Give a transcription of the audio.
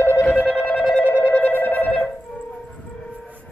(no speech)